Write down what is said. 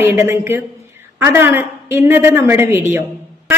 അറിയണ്ടേ നിങ്ങൾക്ക്? അതാണ് ഇന്നത്തെ നമ്മുടെ വീഡിയോ.